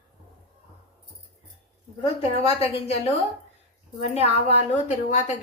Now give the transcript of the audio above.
ఇప్పుడు తిరువాత గింజలు, ఇవన్నీ ఆవాలు, తిరువాత.